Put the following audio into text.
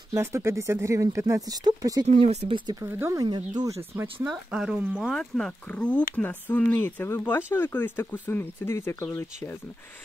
На 150 гривень 15 штук. Пишіть мені в особисті повідомлення. Дуже смачна, ароматна, крупна суниця. Ви бачили колись таку суницю? Дивіться, яка величезна.